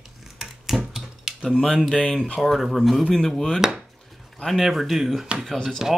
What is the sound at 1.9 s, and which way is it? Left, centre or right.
Speech, centre.